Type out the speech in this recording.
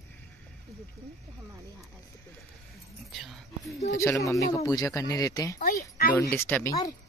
UP में तो हमारे यहाँ ऐसे पूजा करते हैं। अच्छा, तो चलो मम्मी को पूजा करने देते हैं। Don't disturbing.